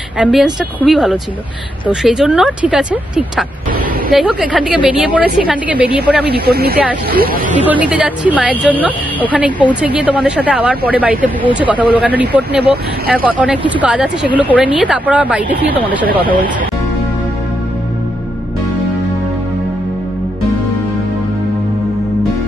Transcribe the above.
অ্যাম্বিয়েন্সটা খুবই ভালো ছিল, তো সেই জন্য ঠিক আছে, ঠিকঠাক। যাই হোক, এখান থেকে বেরিয়ে পড়েছি। এখান থেকে বেরিয়ে পড়ে আমি রিপোর্ট নিতে আসছি, রিপোর্ট নিতে যাচ্ছি মায়ের জন্য। ওখানে পৌঁছে গিয়ে তোমাদের সাথে আবার পরে বাড়িতে পৌঁছে কথা বলবো, কেন রিপোর্ট নেবো, অনেক কিছু কাজ আছে, সেগুলো করে নিয়ে তারপর আবার বাড়িতে ফিরে তোমাদের সাথে কথা বলছি।